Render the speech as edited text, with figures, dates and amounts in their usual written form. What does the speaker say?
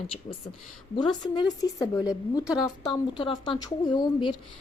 Çıkmışsın. Burası neresiyse böyle bu taraftan bu taraftan çok yoğun bir